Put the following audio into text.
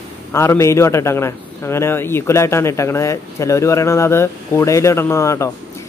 6 മെയിലുമായിട്ട് ഇട്ടേക്കണേ. അങ്ങനെ ഈക്വലായിട്ടാണ് ഇട്ടേക്കണേ. ചിലവർ പറയണത് അത് കൂടയിലിടണതാട്ടോ.